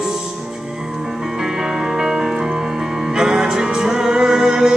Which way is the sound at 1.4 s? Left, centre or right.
Centre.